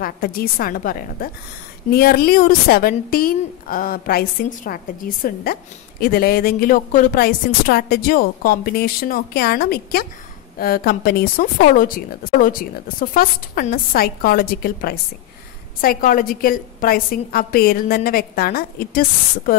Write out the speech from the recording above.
Strategies ആണ് പറയണത്. Nearly ഒരു 17 പ്രൈസിങ് സ്ട്രാറ്റജീസ് ഉണ്ട്. ഇതിലേതെങ്കിലും ഒക്കെ ഒരു പ്രൈസിങ് സ്ട്രാറ്റജിയോ കോമ്പിനേഷനോ ഒക്കെയാണ് മിക്ക കമ്പനീസും ഫോളോ ചെയ്യുന്നത്. So first one psychological pricing. Psychological pricing ആ പേരിൽ തന്നെ വ്യക്തമാണ്. It is